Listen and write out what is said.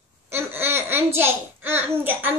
I'm Jay. I'm